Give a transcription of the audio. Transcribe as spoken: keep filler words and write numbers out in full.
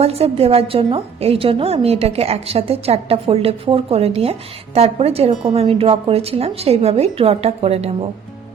Shape দেওয়ার জন্য। এই জন্য আমি এটাকে একসাথে চারটা ফোল্ডে ফোর করে নিয়ে তারপরে যেরকম আমি ড্র করেছিলাম, সেইভাবেই ড্রটা করে নেব।